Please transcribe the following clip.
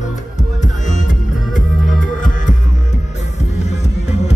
หัวใจ